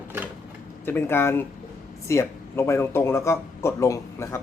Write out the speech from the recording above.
โอเคจะเป็นการเสียบลงไปตรงๆ แล้วก็กดลงนะครับ